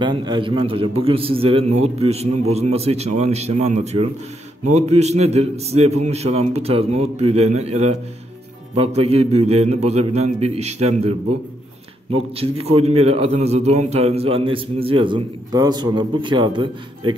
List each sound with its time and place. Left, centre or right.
0.0 s a man's voice: centre
12.4 s a man's voice: right